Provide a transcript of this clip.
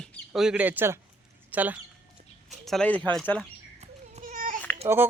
हो इकडे, चला चला चला, इथे खेळायला चला. ओ.